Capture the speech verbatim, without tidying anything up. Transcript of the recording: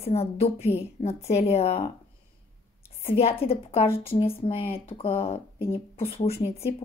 Се надупи на целия свят и да покаже, че ние сме тук едни послушници.